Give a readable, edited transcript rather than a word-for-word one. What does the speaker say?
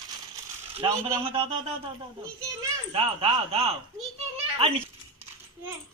দাও দাও দাও দাও দাও দাও দাও দাও দাও দাও। আর।